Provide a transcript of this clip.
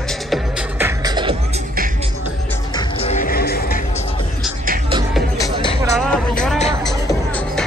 Curada la señora.